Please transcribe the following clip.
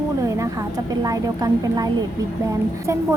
เลยนะคะ จะเป็นลายเดียวกันเป็นลายเลสบิดแบนเส้นบน